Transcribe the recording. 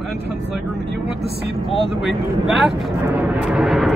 And tons of legroom, even with the seat all the way moved back.